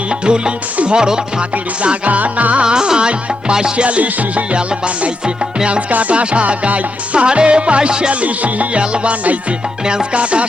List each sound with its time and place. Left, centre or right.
0.1 s music: right
1.4 s music: right
2.0 s music: right
2.6 s music: right
3.8 s music: right
5.9 s music: right
7.3 s music: right
8.1 s music: right
8.8 s music: right